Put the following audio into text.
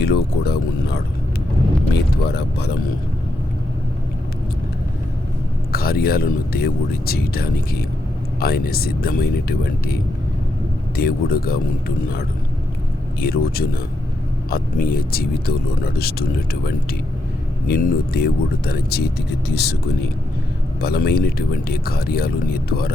మీలో కూడా ఉన్నాడు. మీ ద్వారా బలము కార్యాలను దేవుడు చేయటానికి ఆయన సిద్ధమైనటువంటి దేవుడుగా ఉంటున్నాడు. ఈ రోజున ఆత్మీయ జీవితంలో నడుస్తున్నటువంటి నిన్ను దేవుడు తన చేతికి తీసుకుని బలమైనటువంటి కార్యాలు నీ ద్వారా.